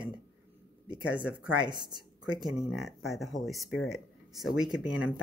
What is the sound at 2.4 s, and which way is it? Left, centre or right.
Speech, centre.